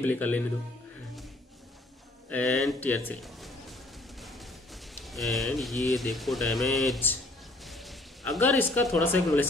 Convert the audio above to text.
Play कर लेने दो। And tier 3 and ये देखो डैमेज। अगर इसका थोड़ा सा एक।